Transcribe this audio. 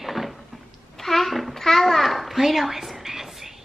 Play-Doh. Play-Doh is messy.